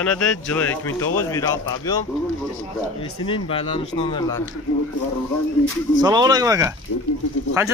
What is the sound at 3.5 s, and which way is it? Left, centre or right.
Speech, centre.